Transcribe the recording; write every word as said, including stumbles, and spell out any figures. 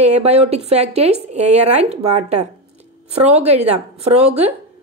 Abiotic factors air and water. Frog എഴുതാം. Frog.